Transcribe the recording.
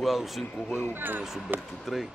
Jugado 5 juegos con el sub-23.